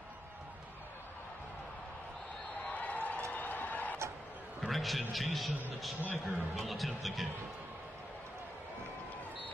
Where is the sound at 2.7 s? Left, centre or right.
Left.